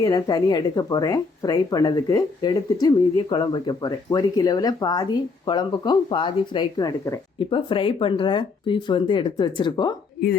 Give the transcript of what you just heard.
நான் தனியாக எடுக்க போகிறேன். ஃப்ரை பண்ணதுக்கு எடுத்துட்டு மீதியை குழம்பு வைக்க போகிறேன். 1 கிலோவில் பாதி குழம்புக்கும் பாதி ஃப்ரைக்கும் எடுக்கிறேன். இப்போ ஃப்ரை பண்ணுற பீஃப் வந்து எடுத்து வச்சுருக்கோம். இது.